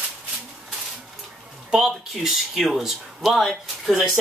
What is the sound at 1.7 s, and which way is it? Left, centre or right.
Speech, centre.